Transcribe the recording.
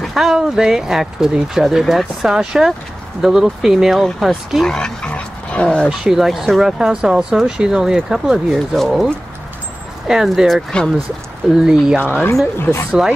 How they act with each other. That's Sasha, the little female husky. She likes to roughhouse also. She's only a couple of years old. And there comes Leon, the slight.